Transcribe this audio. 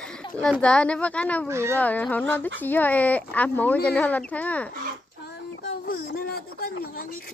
Lần giờ nếu bác cái nào vừa rồi họ nói tới chỉ do à mẫu cho nên là thế à.